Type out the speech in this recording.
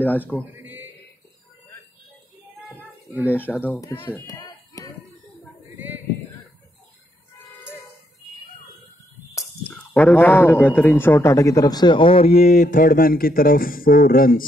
बल्लेबाज को नीलेश यादव फिर से। और एक बार फिर बेहतरीन शॉट टाटा की तरफ से और ये थर्ड मैन की तरफ 4 रन।